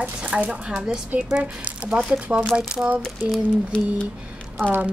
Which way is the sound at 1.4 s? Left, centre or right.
Right.